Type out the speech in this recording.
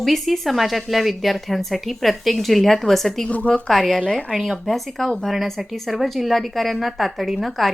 OBC समाजातल्या विद्यार्थ्यांसाठी प्रत्येक जिल्ह्यात वसतिगृह, कार्यालय आणि अभ्यासिका उभारण्यासाठी सर्व जिल्हाधिकाऱ्यांना तातडीनं.